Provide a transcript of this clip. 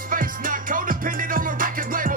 Space, not codependent on a record label.